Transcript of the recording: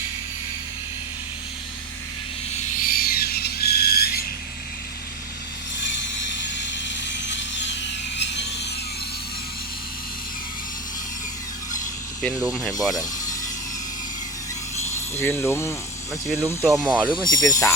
สิเป็นหลุมให้บ่ได้ มันสิเป็นหลุม มันสิเป็นหลุมตอม่อหรือมันสิเป็นสระ